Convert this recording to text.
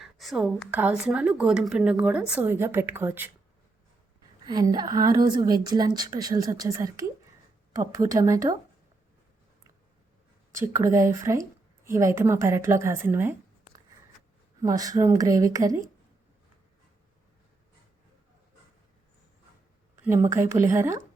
So కావాల్సిన వాళ్ళు గోధుమ పిండి కూడా సోయిగా పెట్టుకోవచ్చు. అండ్ ఆ రోజు veg lunch specials వచ్చేసరికి పప్పు టమాటో, చిక్కుడుగాయ ఫ్రై, ఇవైతే మా పెరట్లో కాసినవే, mushroom gravy curry, నిమ్మకాయ పులిహోర.